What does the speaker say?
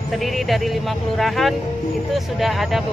Terdiri dari 5 kelurahan, itu sudah ada.